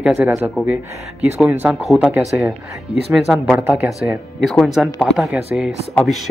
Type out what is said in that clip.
कैसे रह सकोगे कि इसको इंसान खोता कैसे है, इसमें इंसान बढ़ता कैसे है, इसको इंसान पाता कैसे है, इस अभिषेक।